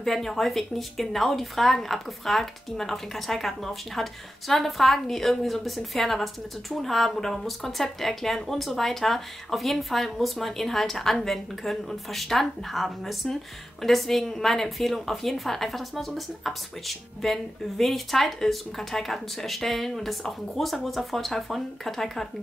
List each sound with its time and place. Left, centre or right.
0.0 s speech: centre